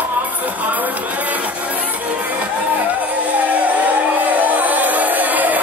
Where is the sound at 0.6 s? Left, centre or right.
Right.